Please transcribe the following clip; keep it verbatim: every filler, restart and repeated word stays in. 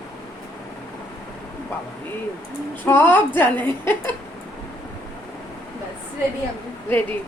বাবা রে, সব জানে। ব্যাস, রেডি আমি। রেডি।